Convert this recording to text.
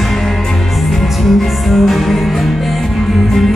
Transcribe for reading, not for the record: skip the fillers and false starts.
Sẽ trôi sâu về đất đen.